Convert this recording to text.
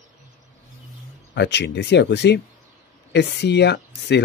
Accende sia così e sia se